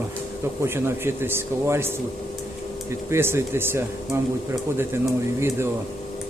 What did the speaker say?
Хто хоче навчитись ковальству, підписуйтеся, вам будуть приходити нові відео.